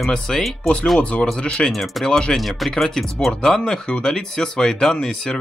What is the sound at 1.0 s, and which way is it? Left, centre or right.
Speech, left.